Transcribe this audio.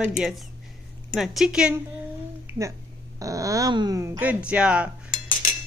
Молодец. На, chicken. На. Good job.